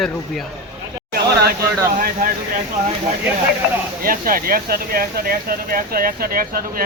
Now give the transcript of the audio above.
રૂપિયા. 60 રૂપિયા, 160, 61, 61 રૂપિયા, 61, 61 રૂપિયા, 61, 61, 61 રૂપિયા.